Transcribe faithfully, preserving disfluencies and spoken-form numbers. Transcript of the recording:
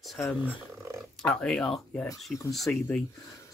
Um, ah, they are, yes, you can see the